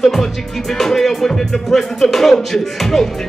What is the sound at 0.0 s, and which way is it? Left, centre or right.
Music, centre.